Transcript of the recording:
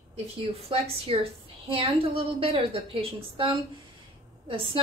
If you flex your hand a little bit or the patient's thumb, the